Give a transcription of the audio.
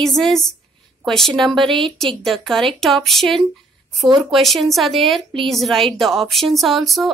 Question number 8, tick the correct option. 4 questions are there. Please write the options also.